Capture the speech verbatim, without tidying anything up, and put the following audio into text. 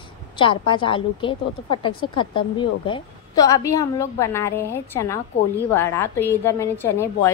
चार पांच आलू के, तो तो फटक से ख़त्म भी हो गए। तो अभी हम लोग बना रहे हैं चना कोलीवाड़ा। तो ये इधर मैंने चने बॉईल।